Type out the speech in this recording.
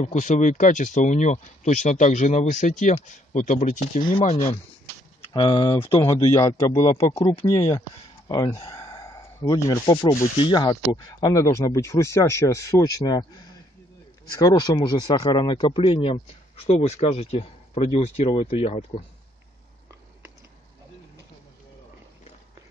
Вкусовые качества у нее точно так же на высоте. Вот обратите внимание, в том году ягодка была покрупнее. Владимир, попробуйте ягодку. Она должна быть хрустящая, сочная, с хорошим уже сахаронакоплением. Что вы скажете, продегустировав эту ягодку?